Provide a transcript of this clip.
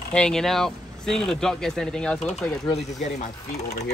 Hanging out, seeing if the duck gets anything else. It looks like it's really just getting my feet over here.